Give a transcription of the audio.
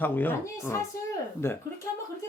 하고요. 아니 사실 네. 그렇게 하면 그렇게.